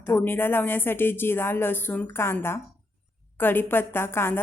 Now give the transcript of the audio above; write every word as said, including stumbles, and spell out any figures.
फोडणीला लावण्यासाठी जिरा, लसूण, कांदा, कढीपत्ता, कांदा.